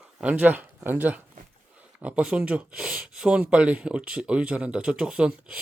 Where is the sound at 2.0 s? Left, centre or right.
Centre.